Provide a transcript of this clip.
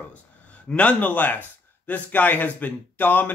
Nonetheless, this guy has been dominant.